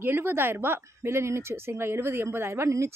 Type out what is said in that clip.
70,000 ரூபாய் வெளில நின்றுச்சு, சரிங்களா? 70-80,000 ரூபாய் நின்றுச்சு.